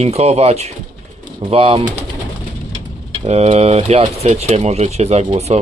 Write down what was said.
Linkować Wam. Jak chcecie, możecie zagłosować.